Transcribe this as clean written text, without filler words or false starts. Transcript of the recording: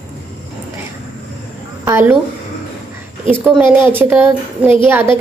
आलू, इसको मैंने अच्छी तरह, ये आधा।